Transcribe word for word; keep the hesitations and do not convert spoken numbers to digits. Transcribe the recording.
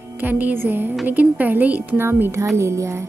Candies हैं, लेकिन पहले ही इतना मीठा ले लिया है।